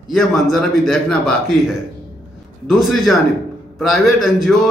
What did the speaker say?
ये मंजर अभी देखना बाकी है। दूसरी जानिब प्राइवेट NGO।